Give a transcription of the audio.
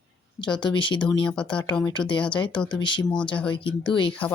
যত বেশি ধনিয়া পাতা টমেটো দেওয়া যায় তত বেশি মজা হয় কিন্তু এই খাবার।